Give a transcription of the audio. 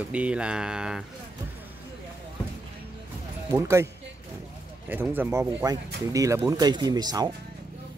Được đi là 4 cây. Hệ thống dầm bo vùng quanh được đi là 4 cây phi 16.